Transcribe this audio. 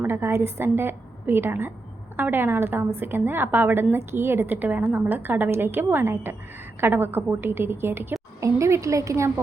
നമ്മുടെ കാര്യസ്ഥന്റെ വീടാണ്. അവിടെയാണ് ആൾ താമസിക്കുന്നത്. അപ്പോൾ അവിടെ നിന്ന് കീ എടുത്തിട്ട് വേണം നമ്മൾ കടവിലേക്ക് പോകാനായിട്ട്. കടവൊക്കെ പൂട്ടിയിട്ടിരിക്കുകയായിരിക്കും. എന്റെ വീട്ടിലേക്ക് ഞാൻ.